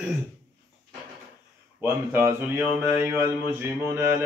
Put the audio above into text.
وامتازوا اليوم أيها المجرمون.